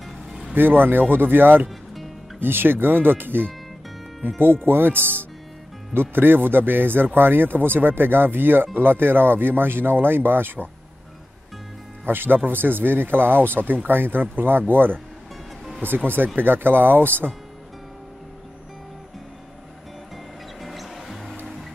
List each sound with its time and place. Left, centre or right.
0.0 s vehicle: centre
0.6 s speech: right
4.6 s speech: right
12.1 s speech: right
20.6 s music: centre